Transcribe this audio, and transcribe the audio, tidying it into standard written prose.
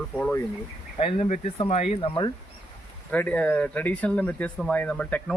Follow ചെയ്യുന്നത്. അതിൽ നിന്നും വ്യത്യസ്തമായി നമ്മൾ ട്രഡീഷണലിനും വ്യത്യസ്തമായി നമ്മൾ.